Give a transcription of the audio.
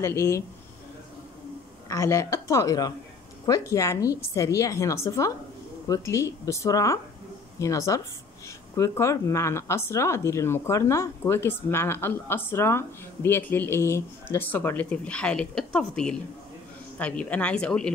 الايه؟ على الطائرة. Quick يعني سريع، هنا صفة. Quickly بسرعة، هنا ظرف. Quicker بمعنى أسرع، دي للمقارنة. Quickest بمعنى الأسرع، ديت للإيه؟ لل superlative، لحالة التفضيل. طيب، يبقى أنا عايزة أقول.